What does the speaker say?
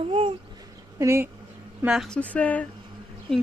یعنی مخصوص.